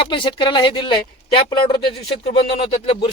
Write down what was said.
आपण शेतकऱ्याला हे दिलंय, त्या प्लॉटवर त्याचे शेतकरी बंधूंनो त्यातले.